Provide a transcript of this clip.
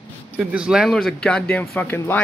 Dude, this landlord's a goddamn fucking liar.